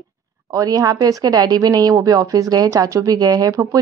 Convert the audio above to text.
और यहाँ पे इसके डैडी भी नहीं है, वो भी ऑफिस गए हैं, चाचू भी गए हैं, फुप्पू।